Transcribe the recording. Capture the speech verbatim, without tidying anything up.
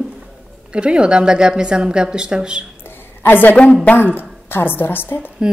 Рӯи одамда гап мезанам, гап дошта бош. Аз ягон банк қарздор ҳастед?